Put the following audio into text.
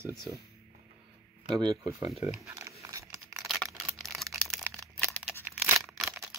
So that'll be a quick one today.